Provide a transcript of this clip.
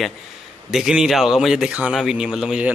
दिख नहीं रहा होगा, मुझे दिखाना भी नहीं, मतलब मुझे।